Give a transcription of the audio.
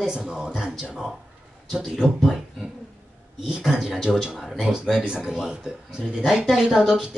その男女のちょっと色っぽい、いい感じな情緒のあるね。そうですね、リズムもあって。それで大体歌う時って。